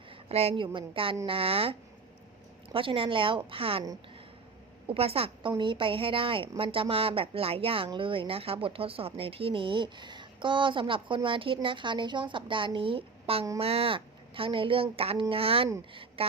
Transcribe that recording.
แรงอยู่เหมือนกันนะ เพราะฉะนั้นแล้วผ่าน อุปสรรคตรงนี้ไปให้ได้ มันจะมาแบบหลายอย่างเลยนะคะ บททดสอบในที่นี้ ก็สำหรับคนวันอาทิตย์นะคะ ในช่วงสัปดาห์นี้ปังมาก ทั้งในเรื่องการงาน